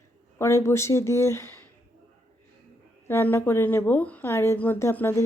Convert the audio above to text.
কড়াই বসিয়ে দিয়ে রান্না করে নেব। আর এর মধ্যে আপনাদের